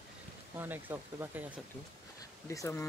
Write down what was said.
One nèg sa fu back ya so tu. Di sama.